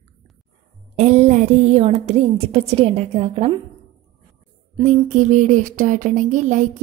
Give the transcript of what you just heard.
എല്ലാവരും ഈ ഓണത്തിന് ഇഞ്ചിപ്പച്ചടി ഉണ്ടാക്കി നോക്കണം. നിങ്ങൾക്ക് ഈ വീഡിയോ ഇഷ്ടമായിട്ടുണ്ടെങ്കിൽ ലൈക്ക്.